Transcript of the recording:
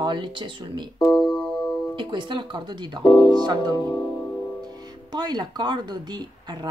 Pollice sul Mi. E questo è l'accordo di Do, Sol Do Mi. Poi l'accordo di Re.